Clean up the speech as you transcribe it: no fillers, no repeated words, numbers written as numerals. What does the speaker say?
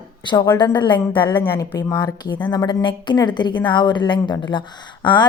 ഷോൾഡറിന്റെ length അല്ല ഞാനിപ്പോൾ ഈ മാർക്ക് ചെയ്യുന്നത്. നമ്മുടെ നെക്കിനെടുത്തിരിക്കുന്ന ആ ഒരു ലെങ്ത് ഉണ്ടല്ലോ, ആ.